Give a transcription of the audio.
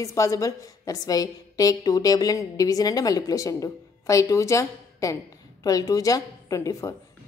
Is possible. That's why take 2 table and division and multiplication do. 5 2 ja 10, 12 2 ja 24.